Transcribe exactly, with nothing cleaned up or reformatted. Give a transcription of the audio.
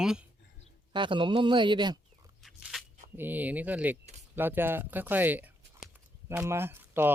ค่าขนมนมเนยอยู่เดียว นี่นี่ก็เหล็กเราจะค่อยๆนำมาต่อ